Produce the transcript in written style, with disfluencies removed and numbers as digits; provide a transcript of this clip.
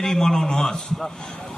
मनाउनुहोस्।